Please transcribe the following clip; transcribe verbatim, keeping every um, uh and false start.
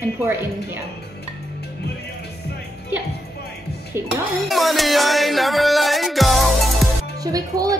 And pour it in here. Yep. Keep going. Money, I ain't never letting go. Should we call it?